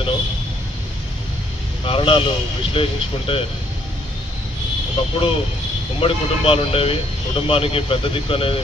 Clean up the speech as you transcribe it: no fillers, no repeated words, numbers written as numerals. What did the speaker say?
కారణాలు విశ్లేషించుకుంటే ఒకప్పుడు ఉమ్మడి కుటుంబాలు ఉండేవి. కుటుంబానికి పెద్ద దిక్కు అనేది.